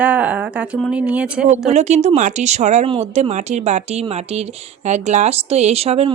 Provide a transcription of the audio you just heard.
কাকিমুনি নিয়েছে। ভোগগুলো কিন্তু মাটির সরার মধ্যে, মাটির বাটি, মাটির গ্লাস, তো এইসবের।